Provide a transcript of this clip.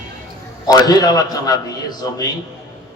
ওহির আলোচনা দিয়ে জমিন।